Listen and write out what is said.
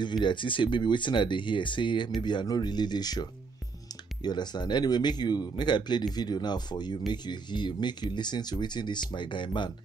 Video, I think say maybe wetin I dey hear, say maybe I no really dey sure. You understand? Anyway, make I play the video now for you, make you hear, make you listen to wetin this my guy man.